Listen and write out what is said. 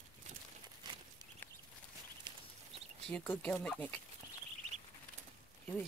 She a good girl, Mick Mick. You.